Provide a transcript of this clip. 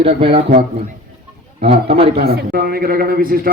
ચિરાગભાઈ રાખો હાથમાં. હા, તમારી પાસે રાખો. વિશિષ્ટ.